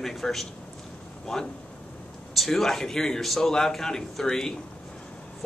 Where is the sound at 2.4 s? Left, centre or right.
Centre.